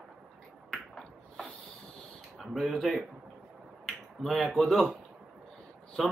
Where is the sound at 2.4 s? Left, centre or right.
Centre.